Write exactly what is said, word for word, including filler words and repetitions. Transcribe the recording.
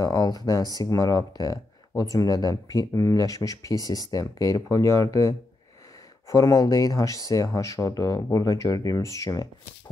altı dənə siqma rabitə, o cümlədən pi, ümumiləşmiş pi sistem qeyri-polyardır. Formaldehid H C H O'dur. Burada gördüyümüz kimi.